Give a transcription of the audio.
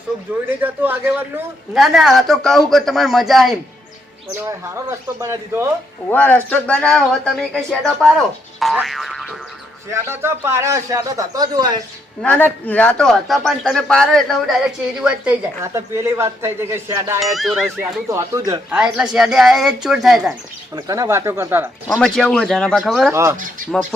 સુખ જોઈ નહીં જતું આગેવાનનું. ના ના, આ તો કહું કે તમારે મજા આવી. અને હવે સારો રસ્તો બનાવી દીધો હો. હવે રસ્તો જ બનાવો, હવે તમે કઈ શેડો પારો. શેડો તો પાડ્યો, શેડો થતો જ હોય. ના ના, રાતો હતો પણ તમે પારો એટલે હું ડાયરેક્ટ શેરી વાત થઈ જાય. આ તો પેલી વાત થઈ છે કે શેડા આયા ચોર, શેડું તો હતું જ. હા, એટલે શેડે આયા એ જ ચોર થાય તાન. અને કને વાતો કરતા હતા? આમાં કેવું હોય જાના ખબર? હા. મફત.